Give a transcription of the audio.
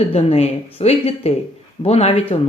До неї своїх дітей, бо навіть онуків.